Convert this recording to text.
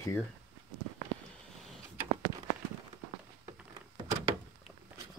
Here.